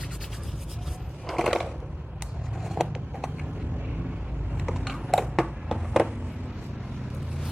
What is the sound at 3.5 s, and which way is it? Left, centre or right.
Vehicle, right.